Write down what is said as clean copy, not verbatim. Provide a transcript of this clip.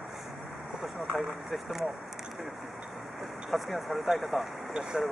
今年の会合にぜひとも発言されたい方いらっしゃれば。